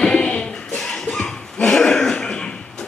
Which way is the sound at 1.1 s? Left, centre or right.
Centre.